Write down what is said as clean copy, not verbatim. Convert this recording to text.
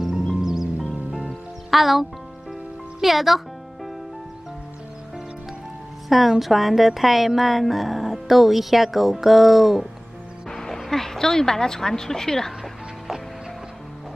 阿龙，立耳朵。上传的太慢了，逗一下狗狗。哎，终于把它传出去了。